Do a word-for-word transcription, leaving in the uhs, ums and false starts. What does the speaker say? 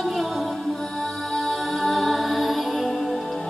Your mind.